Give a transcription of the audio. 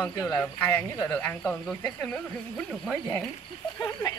Kêu là ai ăn nhất là được ăn, con cô chắc cái nước quýnh được mấy vạn.